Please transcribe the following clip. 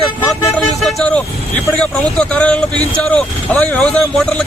Smart మీటర్లు తీసుకొచ్చారు. ఇప్పటికే ప్రభుత్వ కార్యాలయాల్లో బిగించారు. అలాగే వ్యవసాయ మోటార్ల.